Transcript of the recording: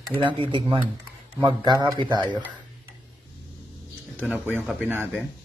Ilang titikman. Magkakape tayo. Ito na po yung kape natin.